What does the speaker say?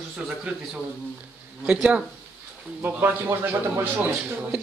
Все закрыто, все. Хотя В банке можно в этом большом, если что.